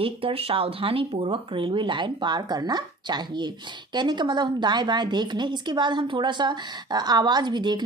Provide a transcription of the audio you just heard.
देखकर सावधानी पूर्वक रेलवे लाइन पार करना चाहिए। कहने का मतलब हम दाएं बाएं देख लें। इसके बाद हम थोड़ा सा आवाज़ भी देख।